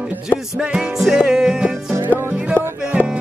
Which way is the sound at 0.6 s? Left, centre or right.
Centre.